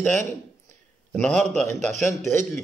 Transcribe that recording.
يعني. النهارده انت عشان تعيد لي.